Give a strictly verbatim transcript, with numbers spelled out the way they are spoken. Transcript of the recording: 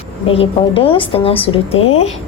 Baking powder setengah sudu teh.